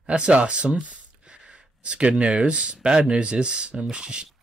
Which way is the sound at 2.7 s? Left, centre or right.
Centre.